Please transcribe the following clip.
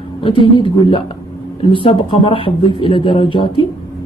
وأنت هني تقول لا، المسابقة ما راح تضيف إلى درجاتي.